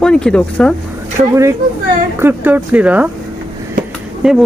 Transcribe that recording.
12.90. Tabure 44 lira. Ne bu?